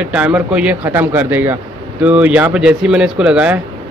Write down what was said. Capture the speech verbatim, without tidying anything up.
Timer को ये ख़त्म कर देगा। तो यहाँ पर जैसे ही मैंने इसको लगाया।